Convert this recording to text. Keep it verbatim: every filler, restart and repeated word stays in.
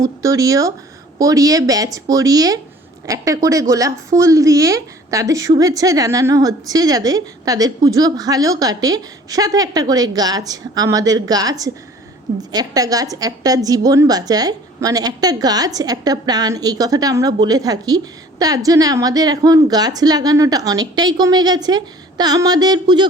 উত্তরীয় পরিয়ে, ব্যাচ পরিয়ে, একটা করে গোলাপ ফুল দিয়ে তাদের শুভেচ্ছা জানানো হচ্ছে, যাতে তাদের পুজো ভালো কাটে। সাথে একটা করে গাছ, আমাদের গাছ, একটা গাছ একটা জীবন বাঁচায়, মানে একটা গাছ একটা প্রাণ, এই কথাটা আমরা বলে থাকি। তার জন্য আমাদের এখন গাছ লাগানোটা অনেকটাই কমে গেছে। তা আমাদের পুজো।